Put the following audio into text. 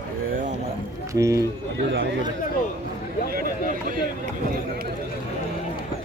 ఏమో.